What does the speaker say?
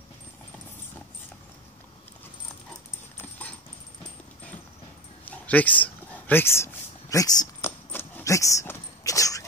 Rex, Rex, Rex, Rex. Getir buraya.